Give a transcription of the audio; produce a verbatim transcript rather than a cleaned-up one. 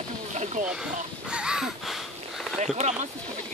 Una coppa. Ecco, ora.